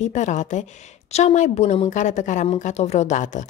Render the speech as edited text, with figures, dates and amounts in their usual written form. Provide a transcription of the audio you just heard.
Piperate, cea mai bună mâncare pe care am mâncat-o vreodată.